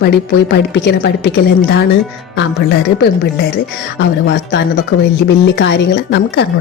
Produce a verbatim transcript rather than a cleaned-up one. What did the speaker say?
പോയി പഠിപ്പിക്കല പഠിപ്പിക്കല എന്താണ്? ആൺപിള്ളേർ, പെൺപിള്ളേർ, അവർ വർത്താനതൊക്കെ വലിയ വലിയ കാര്യങ്ങൾ നമുക്കറിഞ്ഞൂടാ.